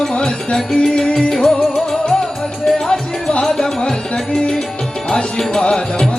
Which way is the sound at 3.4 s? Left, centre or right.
Centre.